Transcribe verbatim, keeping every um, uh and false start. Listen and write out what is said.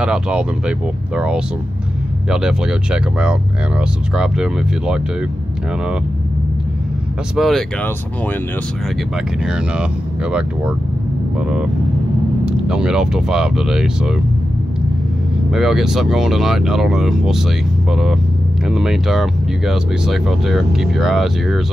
Out to all them people. They're awesome. Y'all definitely go check them out and uh, subscribe to them if you'd like to. And uh, that's about it, guys. I'm gonna end this. I gotta get back in here and uh, go back to work. But uh, don't get off till five today, so maybe I'll get something going tonight. I don't know. We'll see. But uh, in the meantime, you guys be safe out there. Keep your eyes, your ears